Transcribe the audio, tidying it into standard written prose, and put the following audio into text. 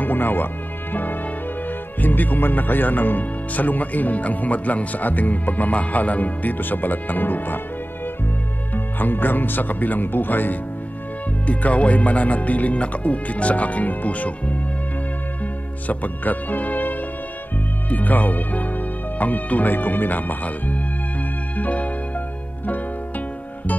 Unawa. Hindi ko man nakayanang salungain ang humadlang sa ating pagmamahalan dito sa balat ng lupa. Hanggang sa kabilang buhay, ikaw ay mananatiling nakaukit sa aking puso, sapagkat ikaw ang tunay kong minamahal.